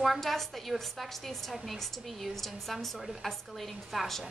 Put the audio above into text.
Informed us that you expect these techniques to be used in some sort of escalating fashion.